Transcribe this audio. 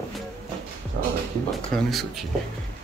Cara, que bacana isso aqui.